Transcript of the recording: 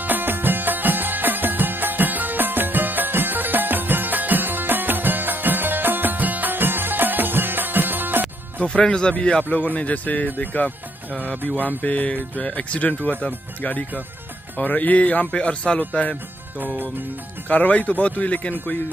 तो फ्रेंड्स, अभी आप लोगों ने जैसे देखा, अभी वहाँ पे जो है एक्सीडेंट हुआ था गाड़ी का, और ये यहाँ पे हर साल होता है। तो कार्रवाई तो बहुत हुई, लेकिन कोई।